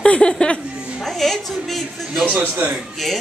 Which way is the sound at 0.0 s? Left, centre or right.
Centre.